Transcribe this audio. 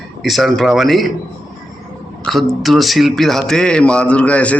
ঈশান প্রামাণিক, ক্ষুদ্র শিল্পীর হাতে মা দুর্গা এসে।